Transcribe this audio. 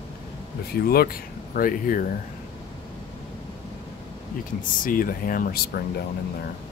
But if you look right here, you can see the hammer spring down in there.